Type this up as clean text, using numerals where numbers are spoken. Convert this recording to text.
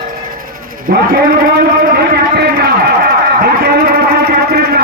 বাসের উপর কেউ চাপবেন না, বাসের উপর কেউ চাপবেন না।